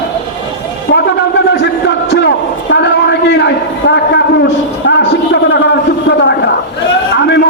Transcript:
গতকালকে যে শিক্ষক ছিল তাদের অনেকেই নাই, তারা কাপুরুষ, তারা শিক্ষকতা করার যোগ্যতা রাখে না। আমি।